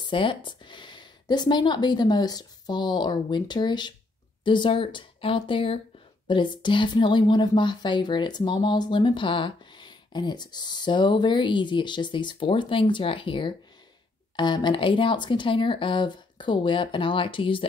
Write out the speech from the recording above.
Sets. This may not be the most fall or winterish dessert out there, but it's definitely one of my favorite. It's Mawmaw's lemon pie, and it's so very easy. It's just these four things right here. An 8-ounce container of Cool Whip, and I like to use the